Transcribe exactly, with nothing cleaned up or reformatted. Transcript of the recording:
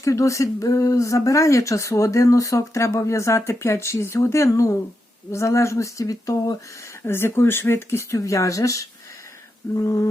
Досить забирає часу. Один носок треба в'язати п'ять-шість годин, ну, в залежності від того, з якою швидкістю в'яжеш.